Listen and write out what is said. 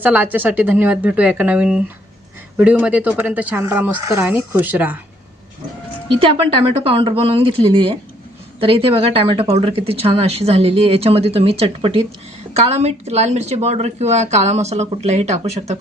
चला, आजच्यासाठी धन्यवाद. भेटू एका नवीन व्हिडिओमध्ये. तोपर्यंत छान राहा, मस्त राहा आणि खुश राहा. इथे आपण टोमॅटो पावडर बनवून घेतलेली आहे. तर इथे बघा, टोमॅटो पावडर किती छान अशी झालेली आहे. याच्यामध्ये तुम्ही चटपटीत काळा मीठ, लाल मिरची पावडर किंवा काळा मसाला कुठलाही टाकू शकता.